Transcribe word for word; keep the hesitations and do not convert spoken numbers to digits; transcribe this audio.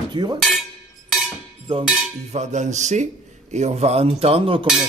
Donc il va danser et on va entendre comment.